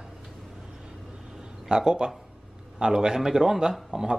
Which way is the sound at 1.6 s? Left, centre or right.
Right.